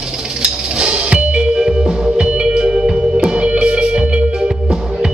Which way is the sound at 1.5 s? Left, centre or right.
Centre.